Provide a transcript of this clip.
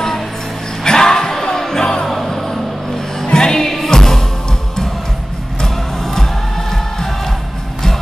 I don't know anymore.